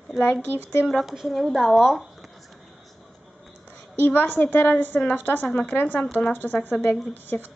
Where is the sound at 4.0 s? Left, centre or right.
Left.